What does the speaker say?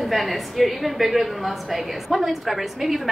In Venice, you're even bigger than Las Vegas. 1 million subscribers, maybe you've